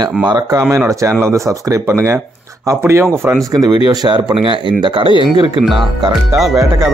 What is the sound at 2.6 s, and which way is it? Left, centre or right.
Speech, right.